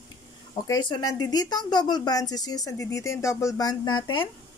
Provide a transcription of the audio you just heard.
Okay, so nandito ang double bond. So since nandito yung double bond natin,